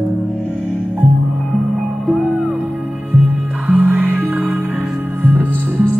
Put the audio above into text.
This is